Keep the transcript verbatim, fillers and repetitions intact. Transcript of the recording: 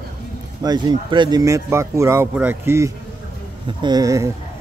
Mais empreendimento Bacurau por aqui.